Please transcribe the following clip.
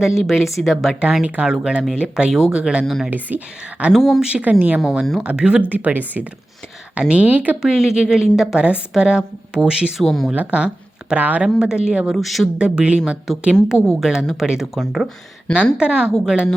ಬೆಳೆಸಿದ ಬಟಾಣಿ ಕಾಳುಗಳ ಮೇಲೆ ಪ್ರಯೋಗಗಳನ್ನು ನಡೆಸಿ ಆನುವಂಶಿಕ ನಿಯಮವನ್ನು ಅಭಿವೃದ್ಧಿಪಡಿಸಿದರು. ಅನೇಕ ಪೀಳಿಗೆಗಳಿಂದ ಪರಸ್ಪರ ಪೋಷಿಸುವ ಮೂಲಕ ಪ್ರಾರಂಭದಲ್ಲಿ ಅವರು ಶುದ್ಧ ಬಿಳಿ ಮತ್ತು ಕೆಂಪು ಹೂಗಳನ್ನು ಪಡೆದುಕೊಂಡರು. ನಂತರ ಆ ಹೂಗಳನ್ನು.